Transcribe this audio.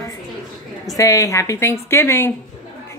Say happy Thanksgiving.